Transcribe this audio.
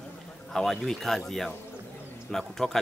Hawajui kazi yao na kutoka.